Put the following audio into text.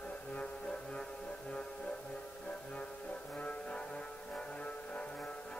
(no speech)